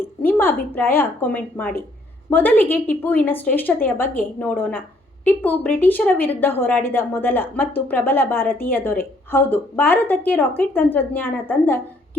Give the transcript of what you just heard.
ನಿಮ್ಮ ಅಭಿಪ್ರಾಯ ಕಾಮೆಂಟ್ ಮಾಡಿ. ಮೊದಲಿಗೆ ಟಿಪ್ಪುವಿನ ಶ್ರೇಷ್ಠತೆಯ ಬಗ್ಗೆ ನೋಡೋಣ. ಟಿಪ್ಪು ಬ್ರಿಟಿಷರ ವಿರುದ್ಧ ಹೋರಾಡಿದ ಮೊದಲ ಮತ್ತು ಪ್ರಬಲ ಭಾರತೀಯ ದೊರೆ. ಹೌದು, ಭಾರತಕ್ಕೆ ರಾಕೆಟ್ ತಂತ್ರಜ್ಞಾನ ತಂದ.